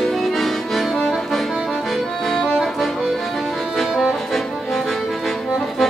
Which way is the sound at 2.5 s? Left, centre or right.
Centre.